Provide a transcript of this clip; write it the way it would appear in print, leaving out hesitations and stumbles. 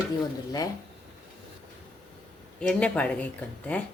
ದೀವೊಂದುಲ್ಲೆ. ಎಣ್ಣೆ ಪಾಡ್ಗ ಐಕಂತೆ.